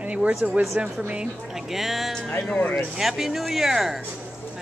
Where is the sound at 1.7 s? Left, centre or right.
Centre.